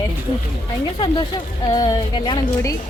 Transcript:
ഭയങ്കര സന്തോഷം. കല്യാണം കൂടി.